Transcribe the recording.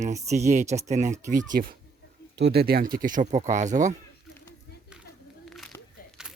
З цієї частини квітів туди, де я вам тільки що показував.